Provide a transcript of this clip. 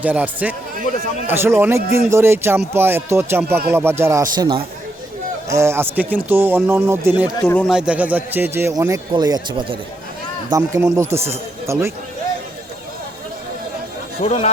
বাজার আসছে। আসলে অনেক দিন ধরে এই চাম্পা, এত চাম্পা কলা বাজার আসে না। আজকে কিন্তু অন্য অন্য দিনের তুলনায় দেখা যাচ্ছে যে অনেক কলাই আছে বাজারে। দাম কেমন বলতেছে তাহলে?